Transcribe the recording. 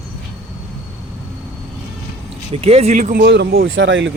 இந்த கேஜ் இழுக்கும்போது ரொம்ப உஷாராக இழுக்கணும்.